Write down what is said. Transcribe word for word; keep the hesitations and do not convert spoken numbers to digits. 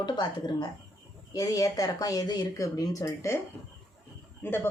போட்டு பார்த்துக்குருங்க, எது ஏற்ற இறக்கம் எது இருக்குது அப்படின்னு சொல்லிட்டு. இந்த பக்கம்.